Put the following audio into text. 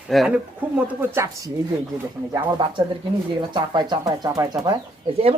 আমি খুব মতো করে চাপছি। এই যে দেখেন, এই যে আমার বাচ্চাদেরকে নিয়ে যেগুলো চাপায় চাপায় চাপায় চাপায়, এই যে। এবং।